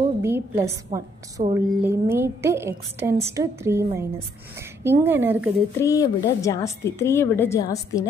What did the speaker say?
B plus 1. So limit x tends to 3 minus. இங்கே என்ன இருக்குது? த்ரீயை விட ஜாஸ்தி. த்ரீயை விட ஜாஸ்தினா.